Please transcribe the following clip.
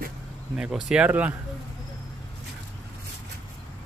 Negociarla.